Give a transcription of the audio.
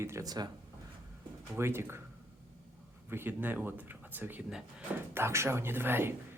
Це витік, вихідне отвір, а це вхідне. Так, ще одні двері.